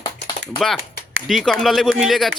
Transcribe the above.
বাহ, ডি কমলা লেবু মিলে গেছে।